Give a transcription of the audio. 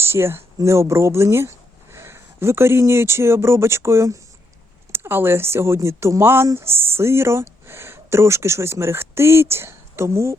Ще не оброблені викорінюючою обробочкою. Але сьогодні туман, сиро, трошки щось мерехтить, тому